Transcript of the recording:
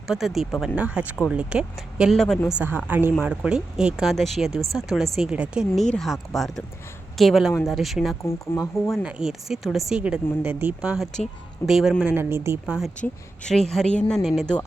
ತುಪ್ಪದ ದೀಪವನ್ನು ಹಚ್ಕೊಳ್ಳಿಕ್ಕೆ ಎಲ್ಲವನ್ನೂ ಸಹ ಅಣಿ ಮಾಡ್ಕೊಳ್ಳಿ. ಏಕಾದಶಿಯ ದಿವಸ ತುಳಸಿ ಗಿಡಕ್ಕೆ ನೀರು ಹಾಕಬಾರ್ದು. ಕೇವಲ ಒಂದು ಅರಿಶಿಣ, ಕುಂಕುಮ, ಹೂವನ್ನು ಏರಿಸಿ ತುಳಸಿ ಗಿಡದ ಮುಂದೆ ದೀಪ ಹಚ್ಚಿ, ದೇವರ ಮನೆಯಲ್ಲಿ ದೀಪ ಹಚ್ಚಿ, ಶ್ರೀಹರಿಯನ್ನು ನೆನೆದು.